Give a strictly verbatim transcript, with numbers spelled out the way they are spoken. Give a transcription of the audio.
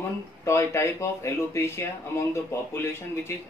Type of alopecia among the population, which is